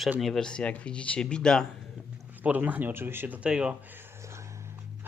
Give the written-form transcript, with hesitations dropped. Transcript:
Poprzedniej wersji, jak widzicie, bida w porównaniu oczywiście do tego.